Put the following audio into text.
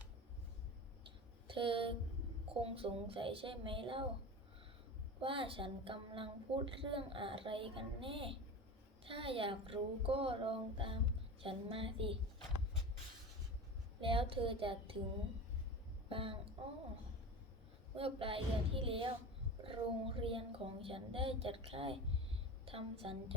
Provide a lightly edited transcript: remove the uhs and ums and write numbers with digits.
เธอคงสงสัยใช่ไหมเล่า ว่าฉันกำลังพูดเรื่องอะไรกันแน่ ถ้าอยากรู้ก็ลองตามฉันมาสิ แล้วเธอจะถึงบางอ้อ เมื่อปลายเดือนที่แล้ว โรงเรียนของฉันได้จัดค่ายธรรมสัญจ